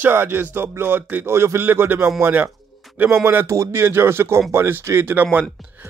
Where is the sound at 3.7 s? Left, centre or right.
Right.